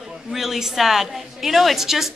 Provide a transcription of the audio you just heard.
Really sad. You know, it's just.